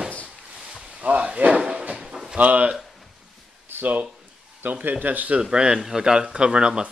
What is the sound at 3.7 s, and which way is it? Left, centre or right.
Speech, right.